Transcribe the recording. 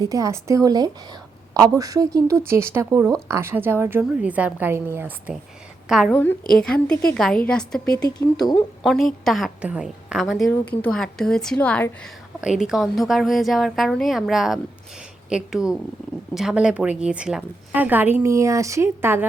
আসতে হলে অবশ্যই কিন্তু চেষ্টা করো আসা যাওয়ার জন্য রিজার্ভ গাড়ি নিয়ে আসতে, কারণ এখান থেকে গাড়ির রাস্তা পেতে কিন্তু অনেকটা হাঁটতে হয়। আমাদেরও কিন্তু হাঁটতে হয়েছিল, আর এদিকে অন্ধকার হয়ে যাওয়ার কারণে আমরা একটু ঝামেলায় পড়ে গিয়েছিলাম। আর গাড়ি নিয়ে আসে তারা।